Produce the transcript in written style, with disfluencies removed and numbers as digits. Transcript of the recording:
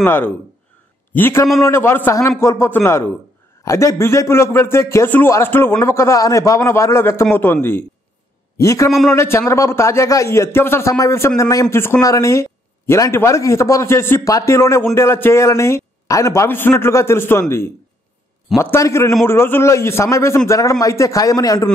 ఈ క్రమంలోనే వారు సహనం కోల్పోతున్నారు. అదే బీజేపీలోకి వెళ్తే కేసులు, అరెస్టులు ఉండవు కదా అనే భావన వారిలో వ్యక్తమవుతోంది. ఈ క్రమంలోనే చంద్రబాబు తాజాగా ఈ అత్యవసర సమావేశం నిర్ణయం తీసుకున్నారని, ఇలాంటి వారికి హితబోధ చేసి పార్టీలోనే ఉండేలా చేయాలని ఆయన భావిస్తున్నట్లుగా తెలుస్తోంది. మొత్తానికి 2-3 రోజుల్లో ఈ సమావేశం జరగడం అయితే ఖాయమని అంటున్నారు.